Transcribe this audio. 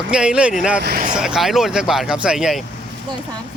ใหญ่เลยนี่นะ ขายโลจักบาทครับ ใส่ใหญ่ 130